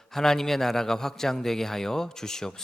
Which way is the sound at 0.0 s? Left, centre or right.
Centre.